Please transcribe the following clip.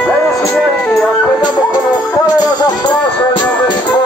Bene signori, accogliamo con un caloroso applauso il.